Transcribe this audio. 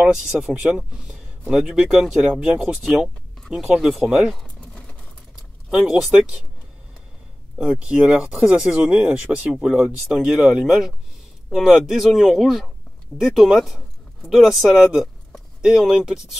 Là, si ça fonctionne. On a du bacon qui a l'air bien croustillant, une tranche de fromage, un gros steak qui a l'air très assaisonné, je sais pas si vous pouvez le distinguer là à l'image. On a des oignons rouges, des tomates, de la salade et on a une petite